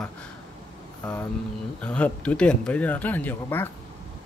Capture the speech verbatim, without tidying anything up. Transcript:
uh, hợp túi tiền với rất là nhiều các bác.